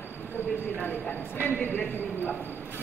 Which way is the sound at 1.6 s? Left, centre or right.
Left.